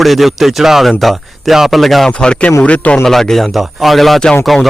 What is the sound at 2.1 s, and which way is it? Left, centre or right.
Speech, left.